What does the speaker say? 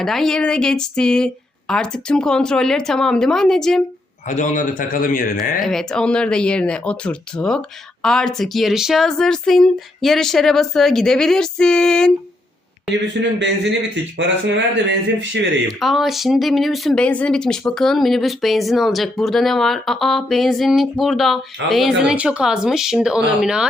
Yerine geçti. Artık tüm kontrolleri tamam değil mi anneciğim? Hadi onları da takalım yerine. Evet, onları da yerine oturttuk. Artık yarışa hazırsın. Yarış arabası gidebilirsin. Minibüsünün benzini bitik. Parasını ver de benzin fişi vereyim. Aa, şimdi minibüsün benzini bitmiş. Bakın minibüs benzin alacak. Burada ne var? Aa, benzinlik burada. Benzini Al bakalım. çok azmış. Şimdi ona Al.